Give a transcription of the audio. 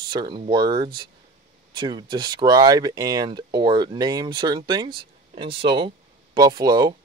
Certain words to describe and or name certain things. And so, buffalo.